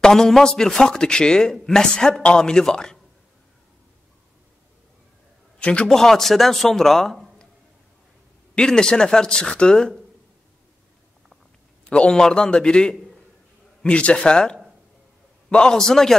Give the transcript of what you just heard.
Danılmaz bir faktdır ki, məzhəb amili var. Çünki bu hadisədən sonra bir neçə nəfər çıxdı və onlardan da biri Mircəfər və ağzına